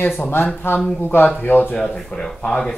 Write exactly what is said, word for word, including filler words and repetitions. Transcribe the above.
에서만 탐구가 되어져야 될 거래요. 과학에서.